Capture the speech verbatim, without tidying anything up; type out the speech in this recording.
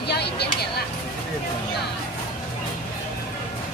要一点点辣。